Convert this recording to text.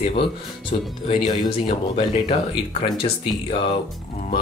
Saver. So when you are using a mobile data, it crunches the